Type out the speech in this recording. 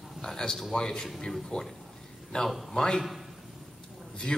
As to why it shouldn't be recorded. Now, my view.